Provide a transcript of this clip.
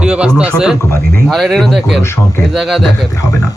কোনো সতর্কবাণী নেই আর এটা দেখেন, এবং কোনো সংকেত এই জায়গায় দেখেন। দেখাতে হবে না।